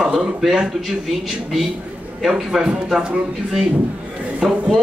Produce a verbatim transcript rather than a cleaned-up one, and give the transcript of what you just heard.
Falando perto de vinte bi, é o que vai faltar para o ano que vem. Então, como